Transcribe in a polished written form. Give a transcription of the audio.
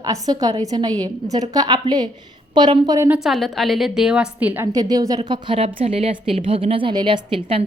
असं करायचं नाही आहे. जर का आपले परंपरेनं चालत आलेले देव असतील आणि ते देव जर का खराब झालेले असतील, भग्न झालेले असतील,